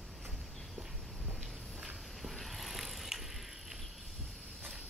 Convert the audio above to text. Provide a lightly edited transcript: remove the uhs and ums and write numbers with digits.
(no speech)